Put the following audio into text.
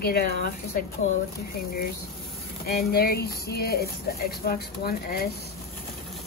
Get it off, just like pull it with your fingers. And there you see it, it's the Xbox One S.